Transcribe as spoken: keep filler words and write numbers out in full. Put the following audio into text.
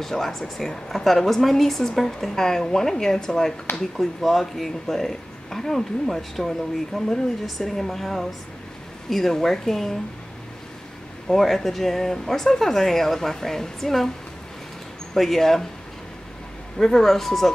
July sixteenth. I thought it was my niece's birthday. I want to get into like weekly vlogging, but I don't do much during the week. I'm literally just sitting in my house, either working or at the gym, or sometimes I hang out with my friends, you know. But yeah, River Roast was